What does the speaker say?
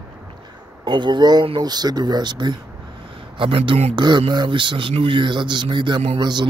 Overall, no cigarettes, B. I've been doing good, man, ever since New Year's. I just made that my resolution.